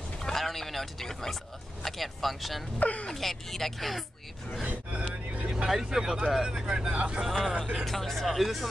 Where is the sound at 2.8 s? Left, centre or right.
Left.